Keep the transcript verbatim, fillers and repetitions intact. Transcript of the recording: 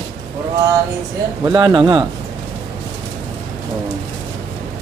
Puro hangin, sir. Wala na nga. Oh.